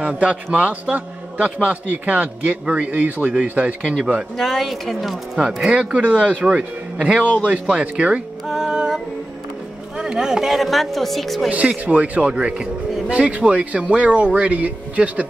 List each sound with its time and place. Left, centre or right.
0.2 s a man's voice: right
4.4 s speech: centre
5.8 s a man's voice: right
8.5 s music: centre
9.9 s speech: centre
11.5 s a man's voice: right